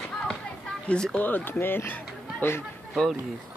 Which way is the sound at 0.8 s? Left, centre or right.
Centre.